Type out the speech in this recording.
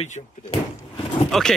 Jump it. Okay.